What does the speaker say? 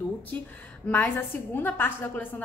Duque, mas a segunda parte da coleção da